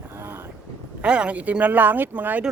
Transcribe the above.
Ay, ang itim ng langit mga idol.